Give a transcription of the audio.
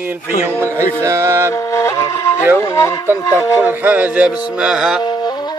في يوم الحساب، يوم تنطق كل حاجة باسمها.